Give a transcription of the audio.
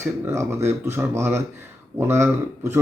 আমাদের তুষার মহারাজ, ওনার প্রচণ্ড।